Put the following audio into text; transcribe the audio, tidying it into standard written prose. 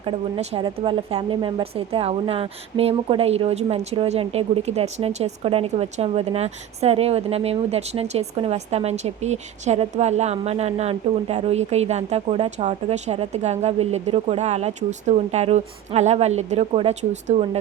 అక్కడ ఉన్న శరత్ వాళ్ళ ఫ్యామిలీ మెంబర్స్ అయితే అవునా, మేము కూడా ఈరోజు మంచి రోజు అంటే గుడికి దర్శనం చేసుకోవడానికి వచ్చాం వదిన, సరే వదిన మేము దర్శనం చేసుకుని వస్తామని చెప్పి శరత్ వాళ్ళ అమ్మ నాన్న అంటూ ఉంటారు. ఇక ఇదంతా కూడా చాటుగా శరత్ గంగా వీళ్ళిద్దరూ కూడా అలా చూస్తూ ఉంటారు. అలా వాళ్ళిద్దరూ కూడా చూస్తూ ఉండగా.